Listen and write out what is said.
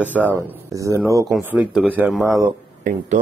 Saben, ese es el nuevo conflicto que se ha armado en